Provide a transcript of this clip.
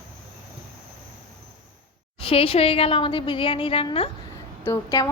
শেষ হয়ে গেল আমাদের বিরিয়ানি রান্না। তো কেমন